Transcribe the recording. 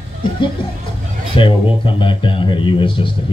Okay, well, we'll come back down here to you. It's just the